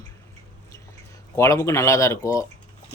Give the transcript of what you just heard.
குழம்புக்கும் நல்லா தான் இருக்கும்.